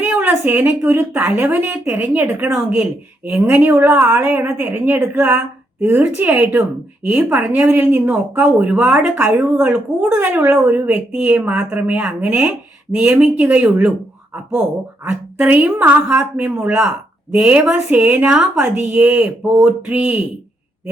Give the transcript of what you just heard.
അങ്ങനെയുള്ള സേനയ്ക്കൊരു തലവനെ തിരഞ്ഞെടുക്കണമെങ്കിൽ എങ്ങനെയുള്ള ആളെയാണ് തിരഞ്ഞെടുക്കുക? തീർച്ചയായിട്ടും ഈ പറഞ്ഞവരിൽ നിന്നൊക്കെ ഒരുപാട് കഴിവുകൾ കൂടുതലുള്ള ഒരു വ്യക്തിയെ മാത്രമേ അങ്ങനെ നിയമിക്കുകയുള്ളൂ. അപ്പോ അത്രയും മാഹാത്മ്യമുള്ള ദേവസേനാപതിയെ പോറ്റി.